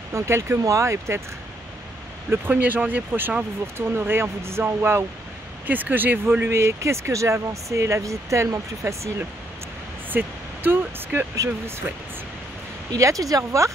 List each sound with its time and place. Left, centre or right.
0.1 s speech: right
2.4 s speech: right
10.0 s a sound: right
11.3 s speech: right
12.9 s speech: right